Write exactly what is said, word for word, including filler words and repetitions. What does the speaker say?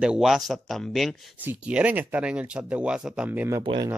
De WhatsApp también. Si quieren estar en el chat de WhatsApp, también me pueden